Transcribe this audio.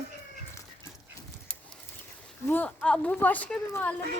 Bu başka bir mahallede.